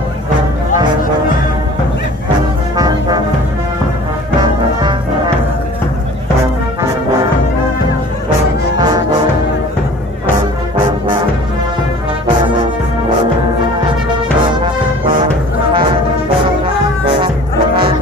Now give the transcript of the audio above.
(no speech)